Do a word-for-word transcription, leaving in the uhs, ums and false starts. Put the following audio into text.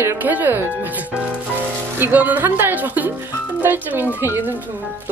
이렇게 해줘요, 요즘에는. 이거는 한 달 전? 한 달쯤인데 얘는 좀.